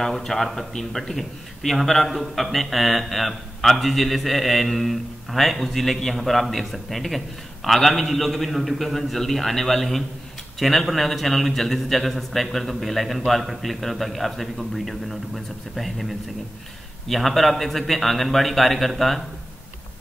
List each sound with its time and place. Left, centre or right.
0.0 s a man's voice: centre